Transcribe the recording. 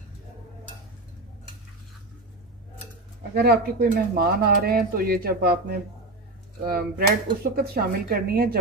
अगर आपके कोई मेहमान आ रहे हैं तो ये जब आपने ब्रेड उस वक्त शामिल करनी है जब।